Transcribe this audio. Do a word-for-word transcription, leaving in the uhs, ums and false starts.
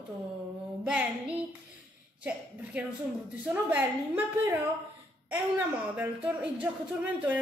Belli, cioè perché non sono brutti, sono belli, ma però è una moda, il, tor- il gioco tormentone.